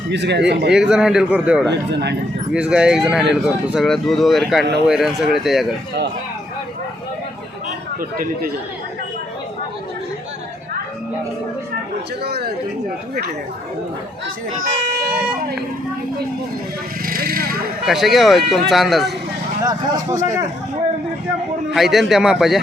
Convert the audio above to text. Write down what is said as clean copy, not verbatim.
20 गाय. एक जण हँडल करतो एवढा? एक जण हँडल. 20 गाय एक जण हँडल करतो. सगळं दूध वगैरे काढणं, वैरण सगळं त्याच्याकडे. हा, टोटली त्याच्या. कशा घ्यावं एक तुमचा अंदाज? हाय ना त्या मापाच्या.